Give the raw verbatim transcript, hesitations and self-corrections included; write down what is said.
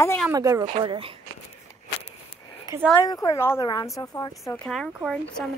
I think I'm a good recorder. Because I recorded all the rounds so far, so can I record some?